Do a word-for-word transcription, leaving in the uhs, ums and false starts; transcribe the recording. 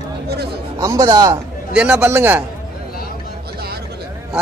ஐம்பதா? இது என்ன பல்லுங்க?